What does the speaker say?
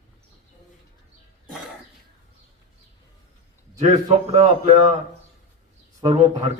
जे स्वप्न आपल्या सर्व भारतीय.